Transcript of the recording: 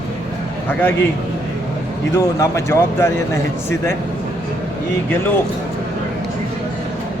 ಹಾಗಾಗಿ ಇದು ನಮ್ಮ ಜವಾಬ್ದಾರಿಯನ್ನು ಹೆಚ್ಚಿಸಿದೆ. ಈ ಗೆಲುವು.